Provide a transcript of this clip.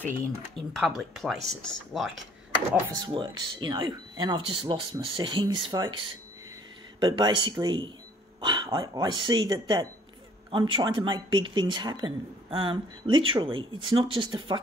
In public places, like Officeworks, you know, and I've just lost my settings, folks. But basically, I see that I'm trying to make big things happen. Literally, it's not just a fucking